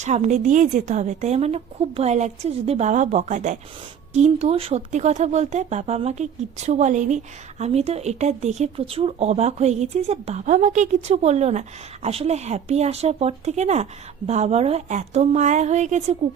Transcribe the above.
সামনে দিয়েই যেতে হবে, তাই আমার না খুব ভয় লাগছে যদি বাবা বকা দেয়। কিন্তু সত্যি কথা বলতে বাবা আমাকে কিচ্ছু বলেনি। আমি তো এটা দেখে প্রচুর অবাক হয়ে গেছি যে বাবা আমাকে কিচ্ছু বললো না। আসলে হ্যাপি আসার পর থেকে না বাবারও এত মায়া হয়ে গেছে।